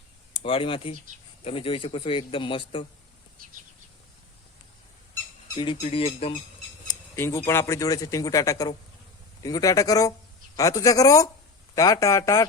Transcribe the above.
વાડીમાંથી. તમે જોઈ શકો છો, એકદમ મસ્ત પીળી પીળી એકદમ. ટીંગુ પણ આપણી જોડે છે. ટીંગુ, ટાટા કરો. ટીંગુ, ટાટા કરો. હાથ ઊંચા કરો. ટાટા ટાટા.